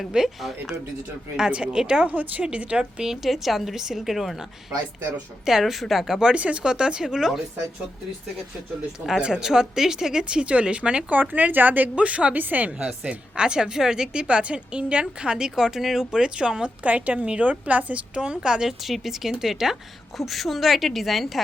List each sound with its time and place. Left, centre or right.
0.1 s speech: centre
1.5 s a woman's voice: right
2.0 s a woman's voice: right
2.4 s a woman's voice: right; by 4.4 s centre
5.5 s speech: centre
6.3 s speech: right; by 7.4 s centre
9.2 s speech: centre
10.4 s a woman's voice: right
11.2 s a woman's voice: right
13.1 s a woman's voice: centre
16.2 s speech: centre
16.8 s a woman's voice: right
18.2 s speech: centre
18.8 s a woman's voice: centre